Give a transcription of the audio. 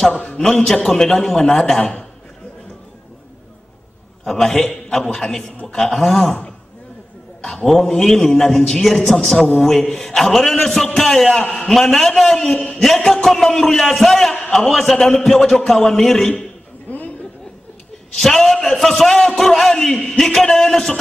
No ndjakomelwa ni mwanadamu. Apvahe Abu Hanifa mbuka, apvo mimi narindjiye ritsantsauwe. Apvo reno sokaya, mwanadamu, yeka koma mndru yazaya, apvo wazadanu pia wadjoka wamiri. Sha wo, faswaha ya Kur'ani, ikana yene soka